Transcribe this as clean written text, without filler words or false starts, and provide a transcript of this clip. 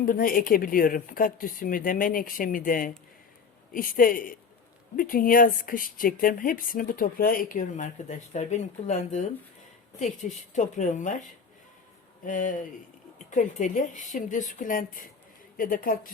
Bunu ekebiliyorum. Kaktüsümü de, menekşemi de, işte bütün yaz kış çiçeklerim hepsini bu toprağa ekiyorum arkadaşlar. Benim kullandığım tek çeşit toprağım var. Kaliteli. Şimdi sukulent ya da kaktüs.